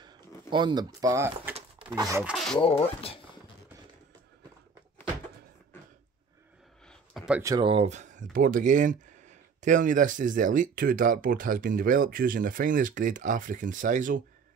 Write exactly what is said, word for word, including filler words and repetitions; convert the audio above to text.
On the back we have got a picture of the board again, telling you this is the Elite two dartboard has been developed using the finest grade African sisal.